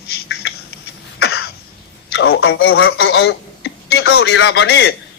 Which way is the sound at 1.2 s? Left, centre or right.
Left.